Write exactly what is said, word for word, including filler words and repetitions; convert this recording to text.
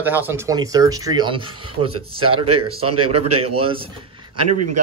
The house on twenty-third Street on, what was it, Saturday or Sunday, whatever day it was. I never even got